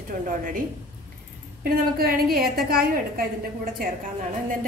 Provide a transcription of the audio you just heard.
Already. പിന്നെ നമുക്ക് വേണമെങ്കിൽ ഏത്തക്കായും എടുക്കാം, ഇതിന്റെ കൂടെ ചേർക്കാവുന്നതാണ്. എന്റെ